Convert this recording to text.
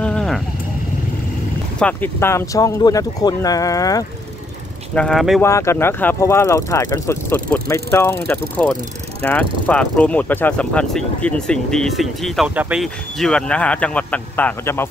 ฝากติดตามช่องด้วยนะทุกคนนะ ฮะไม่ว่ากันนะคะเพราะว่าเราถ่ายกันสดๆบทไม่ต้องจ้ะทุกคนนะฝากโปรโมทประชาสัมพันธ์สิ่งกินสิ่งดีสิ่งที่เราจะไปเยือนนะฮะจังหวัดต่างๆก็จะมา